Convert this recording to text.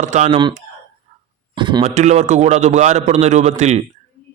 ാനും മറ്റുള്ളവർക്ക് കൂടെ അത് ഉപകാരപ്പെടുന്ന രൂപത്തിൽ.